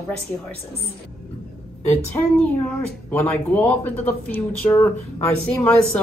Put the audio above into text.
Rescue horses. In 10 years, when I grow up into the future, I see myself.